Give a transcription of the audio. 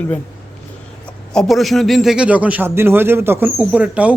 ফেলবেন। অপারেশনের দিন থেকে যখন 7 দিন হয়ে যাবে তখন উপরেরটাও।